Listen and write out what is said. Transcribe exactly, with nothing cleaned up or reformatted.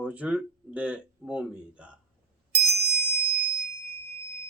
줄 내 몸이다.